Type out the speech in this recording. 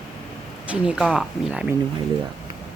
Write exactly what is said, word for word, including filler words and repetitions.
ที่นี่ก็มีหลายเมนูให้เลือก